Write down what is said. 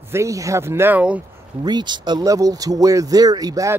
They have now reached a level to where their ibadah